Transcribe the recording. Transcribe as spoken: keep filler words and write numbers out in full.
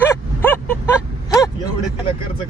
एवढे तिला खर्च.